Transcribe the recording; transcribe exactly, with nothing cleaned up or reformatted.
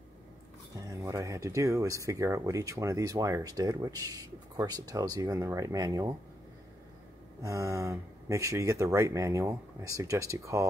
And what I had to do is figure out what each one of these wires did, which of course it tells you in the right manual. Um, make sure you get the right manual. I suggest you call.